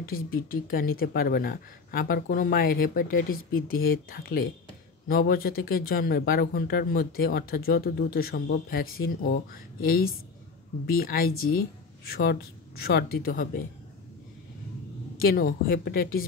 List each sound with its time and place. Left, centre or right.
0.0 s speech: left
15.1 s speech: left